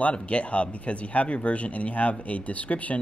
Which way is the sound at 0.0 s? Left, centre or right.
Left.